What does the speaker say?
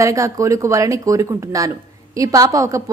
త్వరగా కోలుకోవాలని కోరుకుంటున్నాను. ఈ పాప ఒక